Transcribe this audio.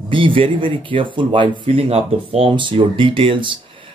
Be very, very careful while filling up the forms, your details.